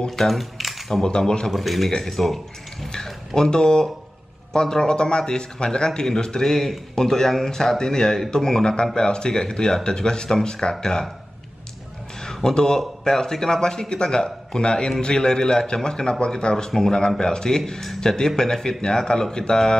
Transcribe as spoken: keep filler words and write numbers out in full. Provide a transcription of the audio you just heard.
Dan tombol-tombol seperti ini kayak gitu. Untuk kontrol otomatis kebanyakan di industri untuk yang saat ini ya itu menggunakan P L C kayak gitu ya, dan juga sistem SCADA. Untuk P L C kenapa sih kita nggak gunain relay-relay aja mas? Kenapa kita harus menggunakan P L C? Jadi benefitnya kalau kita